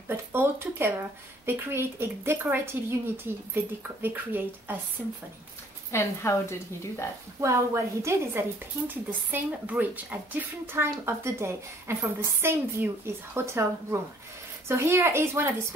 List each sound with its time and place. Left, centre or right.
0.1 s a woman's voice: right
4.0 s a woman's voice: right
5.9 s a woman's voice: left
7.3 s speech: right
8.8 s speech: right